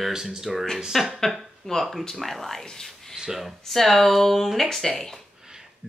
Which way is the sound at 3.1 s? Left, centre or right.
Centre.